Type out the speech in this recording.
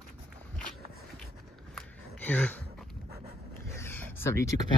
Yeah. 72 capacity.